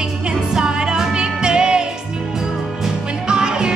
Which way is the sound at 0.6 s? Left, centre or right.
Centre.